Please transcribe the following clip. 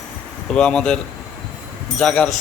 তবে আমাদের জায়গার।